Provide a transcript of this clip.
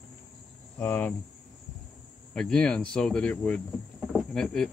Again, so that it would, and it